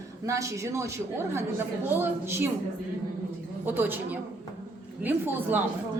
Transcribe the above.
Наші жіночі органи навколо чим оточені? Лімфоузлами.